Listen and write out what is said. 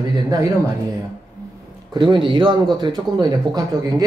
된다 이런 말이에요. 그리고 이제 이러한 것들이 조금 더 이제 복합적인 게.